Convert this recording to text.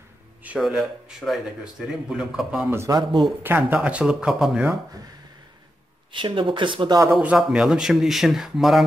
Şöyle şurayı da göstereyim. Blum kapağımız var. Bu kendi açılıp kapanıyor. Şimdi bu kısmı daha da uzatmayalım. Şimdi işin marangoz